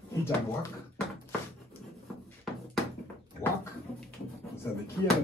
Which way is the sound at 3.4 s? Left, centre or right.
Centre.